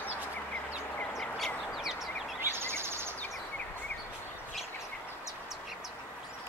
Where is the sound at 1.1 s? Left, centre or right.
Centre.